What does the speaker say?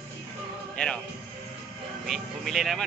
Yan o. Bumili na naman.